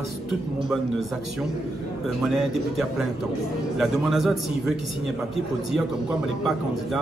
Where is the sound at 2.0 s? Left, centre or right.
Centre.